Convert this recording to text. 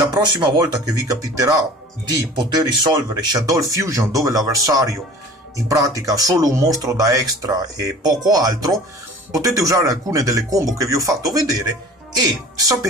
La prossima volta che vi capiterà di poter risolvere Shaddoll Fusion, dove l'avversario in pratica ha solo un mostro da extra e poco altro, potete usare alcune delle combo che vi ho fatto vedere e sapete.